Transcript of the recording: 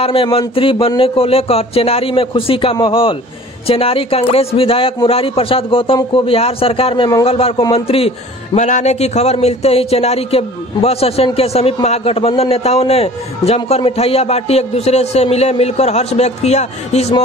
में मंत्री बनने को लेकर चेनारी में खुशी का माहौल। चेनारी कांग्रेस विधायक मुरारी प्रसाद गौतम को बिहार सरकार में मंगलवार को मंत्री बनाने की खबर मिलते ही चेनारी के बस स्टैंड के समीप महागठबंधन नेताओं ने जमकर मिठाइयां बांटी, एक दूसरे से मिलकर हर्ष व्यक्त किया। इस।